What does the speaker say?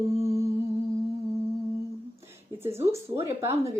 І цей звук створює певну